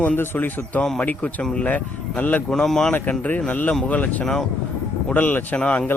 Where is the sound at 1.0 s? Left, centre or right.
Left.